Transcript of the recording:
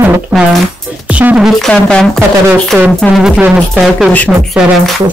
Unutmayın. Şimdilik benden bu kadar olsun. Yeni videomuzda görüşmek üzere.